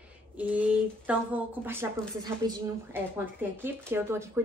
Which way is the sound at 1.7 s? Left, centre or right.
Centre.